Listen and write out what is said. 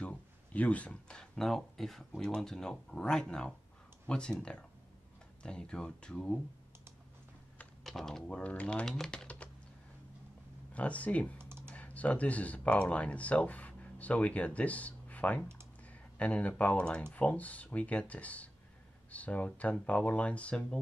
To use them. Now, if we want to know right now what's in there, then you go to Powerline. Let's see. So this is the Powerline itself. So we get this, fine. And in the Powerline fonts, we get this. So 10 Powerline symbols.